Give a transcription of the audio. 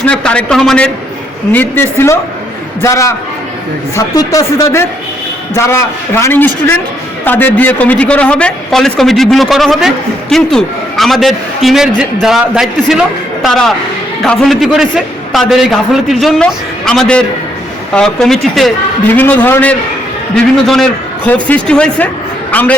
তারেক রহমানের নির্দেশ ছিল যারা ছাত্রত্ব আছে তাদের, যারা রানিং স্টুডেন্ট তাদের দিয়ে কমিটি করা হবে, কলেজ কমিটিগুলো করা হবে। কিন্তু আমাদের টিমের যারা দায়িত্ব ছিল তারা গাফলতি করেছে। তাদের এই গাফলতির জন্য আমাদের কমিটিতে বিভিন্ন ধরনের বিভিন্ন জনের ক্ষোভ সৃষ্টি হয়েছে। আমরা।